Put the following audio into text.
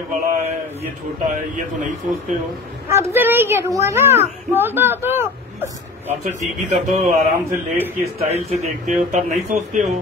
बड़ा है, ये छोटा है, ये तो नहीं सोचते हो। अब तो नहीं करूँगा ना, बोलता तो। अब से टीवी तब तो आराम से लेट के स्टाइल से देखते हो, तब नहीं सोचते हो।